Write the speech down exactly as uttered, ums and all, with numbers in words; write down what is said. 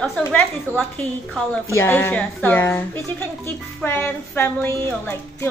Also, red is a lucky color for Yeah, Asia. So yeah. if you can give friends, family, or like you.